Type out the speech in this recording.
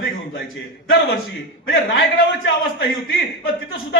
घेऊन जायचे दरवर्षी. म्हणजे रायगडावरची अवस्था ही होती, पण तिथं सुद्धा.